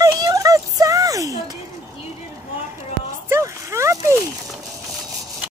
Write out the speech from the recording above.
Are you outside? So you didn't walk at all? So happy.